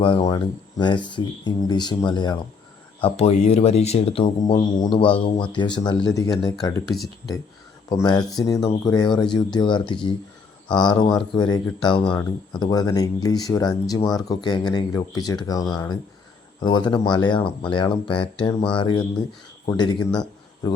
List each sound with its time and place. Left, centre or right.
0.0 s speech: left